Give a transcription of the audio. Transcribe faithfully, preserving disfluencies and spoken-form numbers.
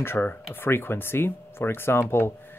Enter a frequency, for example,